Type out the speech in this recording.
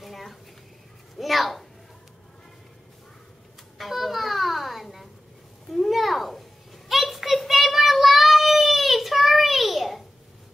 You know? No. Come on. No. It's to save our lives! Hurry!